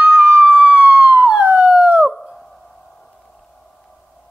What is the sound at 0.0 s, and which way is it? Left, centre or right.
Police car, right.